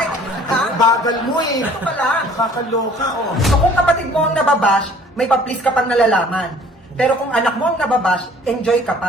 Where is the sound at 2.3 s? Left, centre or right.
Centre.